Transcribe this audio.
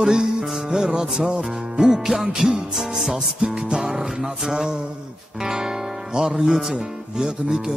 Հեռացավ ու կյանքից սաստիկ դառնացավ։ Առյուծը եղնիկը։